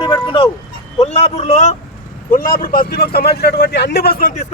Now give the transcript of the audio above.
పెడుతున్నావు. కొల్లాపూర్ బస్ డిపోకి సంబంధించినటువంటి అన్ని బస్సులను.